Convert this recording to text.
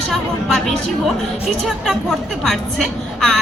হোক বা বেশি হোক, কিছু একটা করতে পারছে। আর।